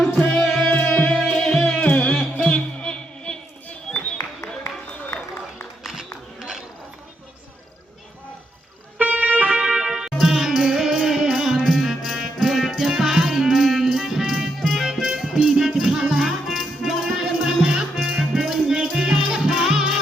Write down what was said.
আমি বলতে পারিনি। পিরিত ভালা গলার মালা বললে কি আর হয়?